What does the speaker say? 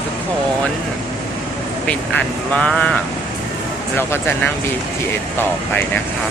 ทุกคน เป็นอันว่า เราก็จะนั่ง BTS ต่อไปนะคะ